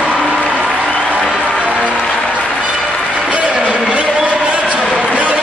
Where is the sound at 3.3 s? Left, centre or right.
Right.